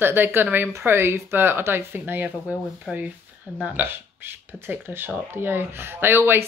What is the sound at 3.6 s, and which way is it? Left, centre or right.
Speech, right.